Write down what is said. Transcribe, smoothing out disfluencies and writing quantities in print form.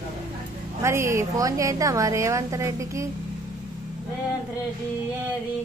మరి ఫోన్ చేద్దామా రేవంత్ రెడ్డికి? రేవంత్ రెడ్డి ఏది?